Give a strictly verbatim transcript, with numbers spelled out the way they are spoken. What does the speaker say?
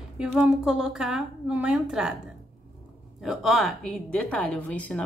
E vamos colocar numa entrada. Eu, ó, e detalhe, eu vou ensinar.